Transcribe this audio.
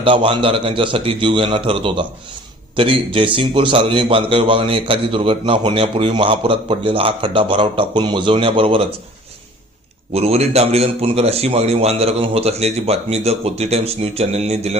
खड्डा वाहनधारकांच्यासाठी जीवघेणा ठरत होता. तरी जयसिंगपूर सार्वजनिक बांधकाम विभागाने एखादी दुर्घटना होण्यापूर्वी महापुरात पडलेला हा खड्डा भराव टाकून मुजवण्याबरोबरच उर्वरित डांबरीकरण पूर्ण करा अशी मागणी वाहनधारकांकडून होत असल्याची बातमी the Kotri times news चॅनलने दिल्या.